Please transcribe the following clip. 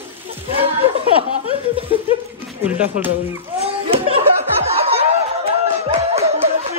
उल्टा खोल रहा हूँ।